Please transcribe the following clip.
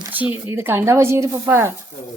ಇದು ಕಾಂದಾ ಬಜ್ಜಿ ರೀ ಪಪ್ಪ.